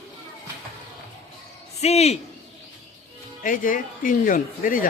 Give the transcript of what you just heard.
C. এই যে তিনজন বেরিয়ে যা।